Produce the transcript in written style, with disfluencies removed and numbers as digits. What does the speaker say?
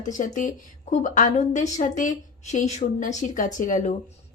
সাথে খুব আনন্দের সাথে সেই সন্ন্যাসীর কাছে গেল।